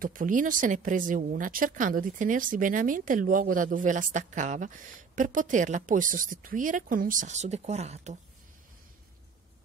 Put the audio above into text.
Topolino se ne prese una, cercando di tenersi bene a mente il luogo da dove la staccava, per poterla poi sostituire con un sasso decorato.